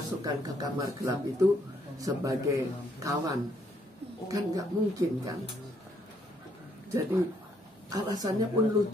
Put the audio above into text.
Masukkan ke kamar gelap itu sebagai kawan. Kan nggak mungkin kan. Jadi alasannya pun lucu.